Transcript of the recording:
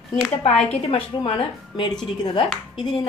ഇങ്ങനത്തെ പാക്കറ്റ് മഷ്റൂമാണ് മേടിച്ചിരിക്കുന്നത്. ഇതിനി.